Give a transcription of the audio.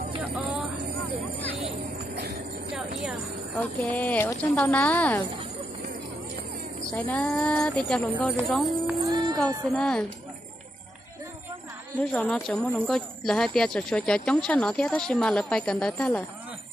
Ok, ở trên tàu nè. Sai nè, thì cho lồng câu rồi rong câu xin nè. Nước rồi nó chỉ muốn lồng câu là hai tia cho chống cho nó thế đó mà là phải cần tới ta là.